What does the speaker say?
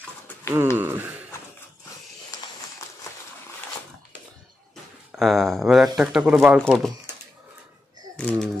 হ্যাঁ, এবার একটা একটা করে বার করো। হুম।